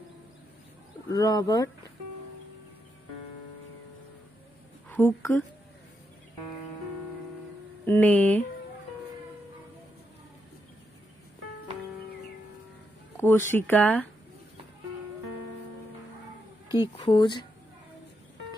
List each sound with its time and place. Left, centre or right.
1.1 s speech: centre
4.8 s a woman's voice: centre
7.8 s speech: centre
13.2 s speech: centre
16.8 s speech: centre